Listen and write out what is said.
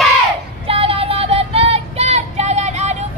Janganlah bertengkar, jangan adu.